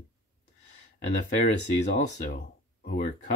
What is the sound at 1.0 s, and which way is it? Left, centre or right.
Speech, left.